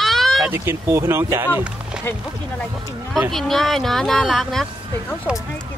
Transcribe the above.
ใครจะกินปูพี่น้องจ๋านี่ เห็นเขากินอะไรก็กินง่าย เขากินง่ายเนาะน่ารักนะ เห็นเขาส่งให้กิน